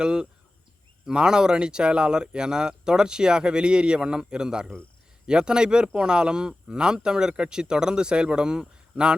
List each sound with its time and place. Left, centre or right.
0.0 s speech: centre